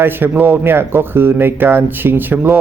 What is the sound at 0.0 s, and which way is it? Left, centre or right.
Speech, right.